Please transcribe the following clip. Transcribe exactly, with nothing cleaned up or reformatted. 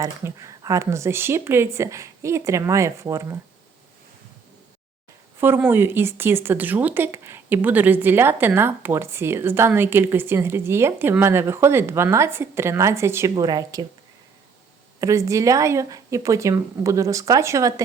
Гарно защіплюється і тримає форму. Формую із тіста джгутик і буду розділяти на порції. З даної кількості інгредієнтів в мене виходить дванадцять-тринадцять чебуреків. Розділяю і потім буду розкачувати.